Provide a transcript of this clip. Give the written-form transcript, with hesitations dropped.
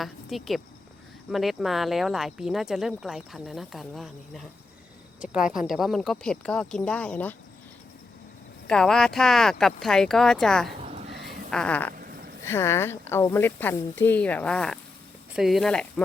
ที่เก็บ เมล็ดมาแล้วหลายปีน่าจะเริ่มกลายพันธุ์แล้วนะการว่านี่นะคะ จะกลายพันธุ์แต่ว่ามันก็เผ็ดก็กินได้อะนะ กะว่าถ้ากลับไทยก็จะ หาเอาเมล็ดพันธุ์ที่แบบว่า ซื้อนั่นแหละมา